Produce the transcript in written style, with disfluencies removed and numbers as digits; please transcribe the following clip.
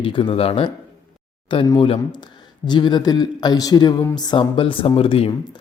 ഇരിക്കുന്നതാണ്. തന്മൂലം ജീവിതത്തിൽ ഐശ്വര്യവും സമ്പൽ സമൃദ്ധിയും.